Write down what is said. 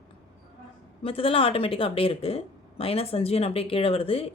மற்றதெல்லாம் ஆட்டோமேட்டிக்காக அப்படியே இருக்குது. மைனஸ் 5n அப்படியே கீழே வருது.